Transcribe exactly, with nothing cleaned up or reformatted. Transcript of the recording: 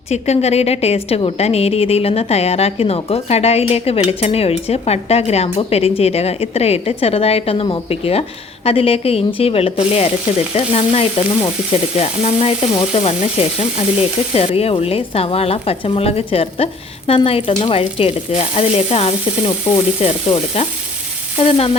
Chicken കറിയുടെ taste കൂട്ടാൻ ഈ രീതിയിലൊന്ന് തയ്യാറാക്കി നോക്കൂ. കടായിലേക്ക് വെളിച്ചെണ്ണ ഒഴിച്ച് പട്ട, ഗ്രാമ്പു, പെരിഞ്ചീരകം ഇത്രയിട്ട് ചെറുതായിട്ടൊന്ന് മൂപ്പിക്കുക. അതിലേക്ക് ഇഞ്ചി വെളുത്തുള്ളി അരച്ചതിട്ട് നന്നായിട്ടൊന്ന് മൂപ്പിച്ചെടുക്കുക. നന്നായിട്ട് മൂത്ത് വന്ന ശേഷം അതിലേക്ക് ചെറിയ ഉള്ളി, സവാള, പച്ചമുളക് ചേർത്ത് നന്നായിട്ടൊന്ന് വഴറ്റിയെടുക്കുക. അതിലേക്ക് ആവശ്യത്തിന് ഉപ്പ് കൂടി ചേർത്ത് കൊടുക്കുക. അത് നന്നായി.